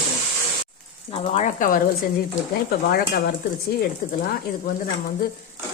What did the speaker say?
நான் வாழைக்காய் வறுவல் செஞ்சுக்கிட்டு இருக்கேன். இப்போ வாழைக்காய் வறுத்துருச்சு, எடுத்துக்கலாம். இதுக்கு வந்து நம்ம வந்து